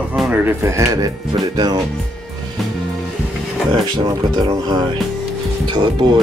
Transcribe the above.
100 if it had it, but it don't. Actually, I'm gonna put that on high till it boils.